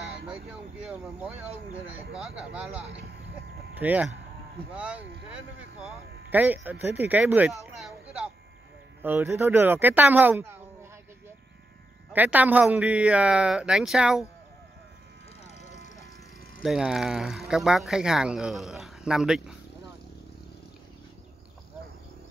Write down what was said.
Mấy cái ông kia mà mỗi ông thì lại có cả ba loại. Thế à? Vâng, thế nó mới khó. Thế thì cái bưởi. Ông nào cũng cứ đọc. Ừ, thế thôi được rồi, cái tam hồng. Cái tam hồng thì đánh sao? Đây là các bác khách hàng ở Nam Định.